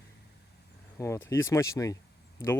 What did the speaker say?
От. І смачний.